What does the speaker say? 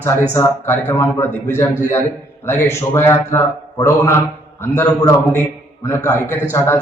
చాలీసా కార్యక్రమాన్ని కూడా దిగ్విజయం చేయాలి. అలాగే శోభయాత్ర పొడవునా అందరూ కూడా ఉండి మన యొక్క ఐక్యత చాటాల్సి.